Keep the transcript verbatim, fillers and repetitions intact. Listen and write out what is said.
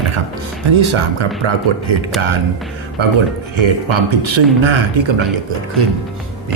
นะครับอันที่สามครับปรากฏเหตุการณ์ ปรากฏเหตุความผิดซึ่งหน้าที่กำลังจะเกิดขึ้น